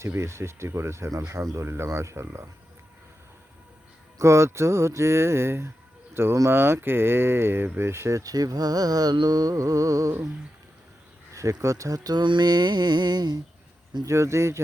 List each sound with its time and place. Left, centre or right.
0.0 s speech: right
1.5 s speech: right
4.2 s speech: right
11.3 s speech: right
12.1 s mantra: right
14.0 s speech: right